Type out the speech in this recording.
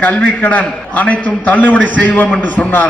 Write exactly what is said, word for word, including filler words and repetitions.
கல்வி கடன் அனைத்தும் தள்ளுபடி செய்வோம் என்று சொன்னார்.